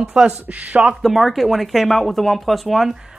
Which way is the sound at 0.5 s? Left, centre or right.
Right.